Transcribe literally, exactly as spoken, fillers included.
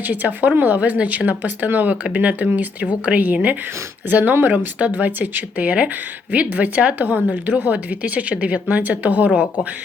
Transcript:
Ця формула визначена постановою Кабінету міністрів України за номером сто двадцять чотири від двадцятого нуль другого дві тисячі дев'ятнадцятого року.